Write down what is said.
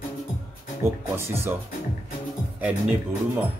Ó kọ sísọ, ẹni burú mọ̀.